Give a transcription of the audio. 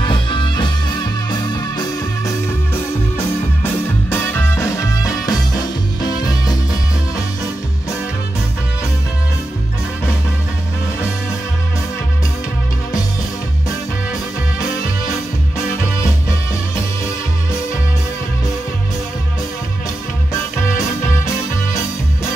(no speech)